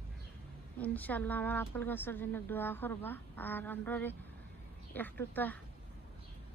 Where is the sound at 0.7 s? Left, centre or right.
Centre.